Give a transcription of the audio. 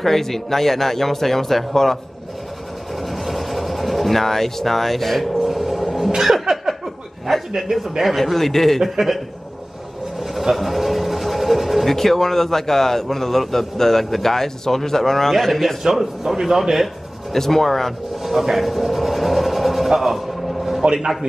Crazy. Not yet, not. You're almost there, you're almost there. Hold off. Nice, nice. Okay. Actually, that did some damage. It really did. Uh-uh. If you kill one of those, like, one of the little, the guys, the soldiers that run around. Yeah, the soldiers all dead. There's more around. Okay. Uh-oh. Oh, they knocked me.